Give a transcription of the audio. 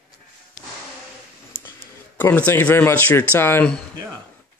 Corbin, thank you very much for your time. Yeah.